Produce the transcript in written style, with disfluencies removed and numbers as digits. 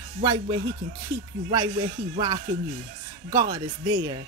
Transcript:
Right where he can keep you, right where he rocking you. God is there.